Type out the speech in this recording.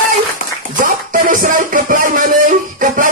Jottoni slai kwplai manwi, kwplai.